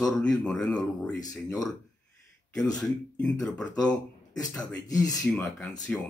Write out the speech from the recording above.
Luis Moreno el Ruiseñor, que nos interpretó esta bellísima canción.